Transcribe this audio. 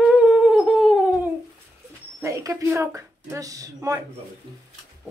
Nee, ik heb hier ook. Dus mooi.